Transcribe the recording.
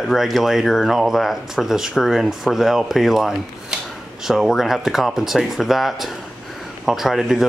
Regulator and all that for the screw in for the LP line. So we're gonna have to compensate for that. I'll try to do